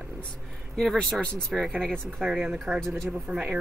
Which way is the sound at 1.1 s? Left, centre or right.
Centre.